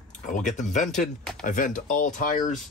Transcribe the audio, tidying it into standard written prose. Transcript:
I will get them vented. I vent all tires.